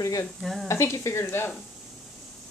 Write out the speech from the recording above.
Pretty good. Yeah. I think you figured it out.